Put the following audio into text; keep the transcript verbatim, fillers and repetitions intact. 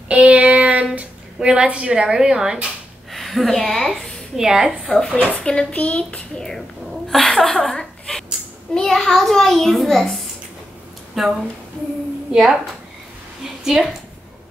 And we're allowed to do whatever we want. Yes. Yes. Hopefully it's gonna be terrible. Mia, how do I use this? No. Yep. Do you?